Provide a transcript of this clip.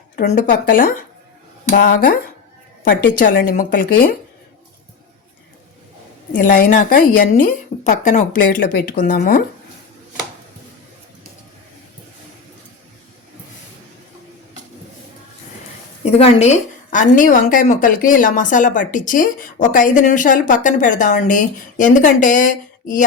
రెండు పక్కల బాగా పట్టించాలండి ముక్కలకి. ఇలా అయినాక ఇవన్నీ పక్కన ఒక ప్లేట్లో పెట్టుకుందాము. ఇదిగోండి, అన్నీ వంకాయ ముక్కలకి ఇలా మసాలా పట్టించి ఒక 5 నిమిషాలు పక్కన పెడదామండి. ఎందుకంటే ఈ